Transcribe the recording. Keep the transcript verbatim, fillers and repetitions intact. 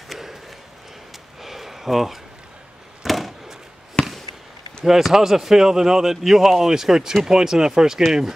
Oh. Guys, how's it feel to know that U-Haul only scored two points in that first game?